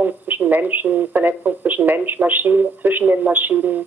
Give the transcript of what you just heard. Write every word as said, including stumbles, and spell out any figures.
Zwischen Menschen, Vernetzung zwischen Mensch, Maschinen, zwischen den Maschinen.